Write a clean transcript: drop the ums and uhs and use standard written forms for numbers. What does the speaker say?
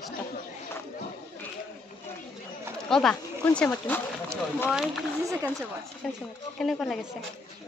অ' বা, কোন চেমত তুমি? মই PG second চেমত। ছেকেণ্ড চেমত। কেনেকুৱা লাগিছে?